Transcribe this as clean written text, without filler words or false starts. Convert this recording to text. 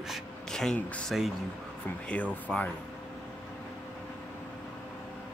Can't save you from hellfire.